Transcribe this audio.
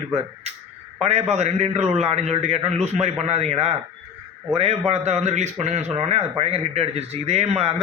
இருப்பார். படையப்பாக்கு 2 இன்டர்வல் உள்ள அப்படின்னு சொல்லிட்டு கேட்டோன்னு, லூஸ் மாதிரி பண்ணாதீங்கடா, ஒரே படத்தை வந்து ரிலீஸ் பண்ணுங்கன்னு சொன்னோடனே அது பயங்கர ஹிட் அடிச்சிருச்சு. இதே அந்த.